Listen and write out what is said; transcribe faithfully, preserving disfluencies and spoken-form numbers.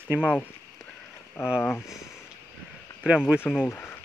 Снимал, а, прям высунул.